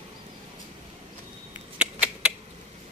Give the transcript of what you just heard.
(no speech)